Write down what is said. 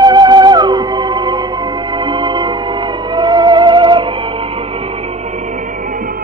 (no speech)